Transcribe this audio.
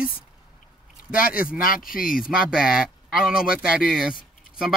That is not cheese. My bad. I don't know what that is. Somebody.